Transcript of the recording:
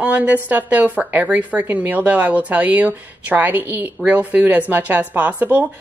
On this stuff though, for every freaking meal though, I will tell you, try to eat real food as much as possible.